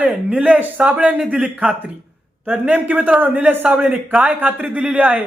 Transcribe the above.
निलेश साबळेंनी दिली खात्री. तर नेमकी मित्रांनो, निलेश साबळेंनी काय खात्री दिलेली आहे?